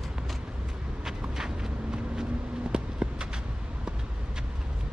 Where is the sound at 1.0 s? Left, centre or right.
Centre.